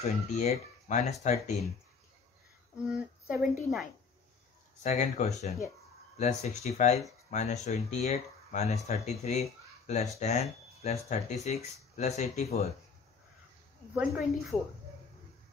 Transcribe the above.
28 minus 13. 79. Second question. Yes. Plus 65 minus 28 minus 33 plus 10 plus 36 plus 84. 124.